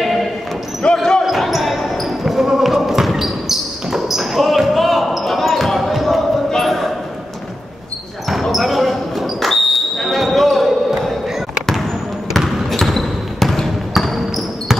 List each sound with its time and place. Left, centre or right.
0.8 s basketball bounce: centre
1.2 s basketball bounce: centre
8.3 s basketball bounce: centre
12.4 s trickle: centre